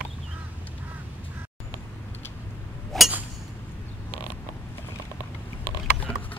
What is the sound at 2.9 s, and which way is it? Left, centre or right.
Clink, centre.